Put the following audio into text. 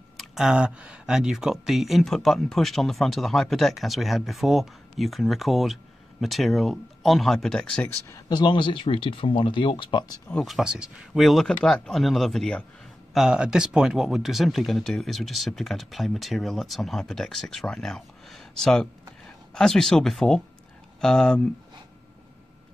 And you've got the input button pushed on the front of the HyperDeck as we had before. You can record material on HyperDeck 6 as long as it's routed from one of the aux buses. We'll look at that in another video. At this point, what we're simply going to do is we're just simply going to play material that's on HyperDeck 6 right now. So, as we saw before,